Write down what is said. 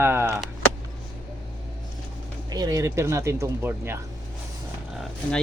I-repair natin tong board niya. Ngayon.